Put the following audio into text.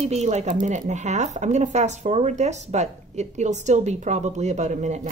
Be like a minute and a half. I'm going to fast forward this, but it'll still be probably about a minute and a